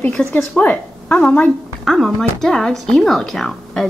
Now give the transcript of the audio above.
Because guess what? I'm on my dad's email account.